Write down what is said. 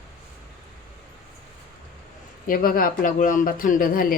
हे बघा, आपला गुळांबा थंड झाले.